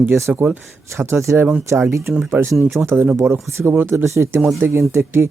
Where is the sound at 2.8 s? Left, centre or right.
Right.